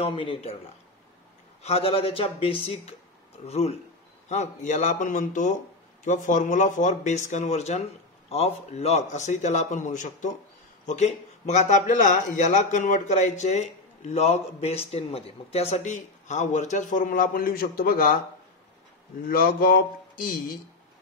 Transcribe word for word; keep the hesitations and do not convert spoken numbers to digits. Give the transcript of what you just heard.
डिनॉमिनेटरला. हा झाला त्याच्या बेसिक रूल. हा, याला आपण म्हणतो किंवा formula for base conversion of log असंही त्याला आपण म्हणू शकतो. ओके, मग आता आपल्याला याला कन्वर्ट करायचे log base ten मध्ये. मग त्यासाठी हा वरचाच फॉर्म्युला आपण लिहू शकतो. बघा, log of E.